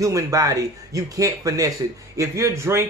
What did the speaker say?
Human body. You can't finesse it. If you're drinking